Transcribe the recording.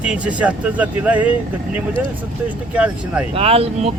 376 जातीला हे घटनेमध्ये 27% आरक्षण आहे. काल.